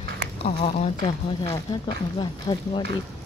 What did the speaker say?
Trời ơi, trời, thất vọng với bản thân quá đi.